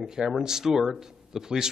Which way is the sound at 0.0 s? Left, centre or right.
Centre.